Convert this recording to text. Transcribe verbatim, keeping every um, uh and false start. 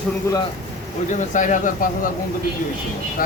রসুনগুলা ওই টাইমে চার হাজার পাঁচ হাজার পর্যন্ত বিক্রি হয়েছিল।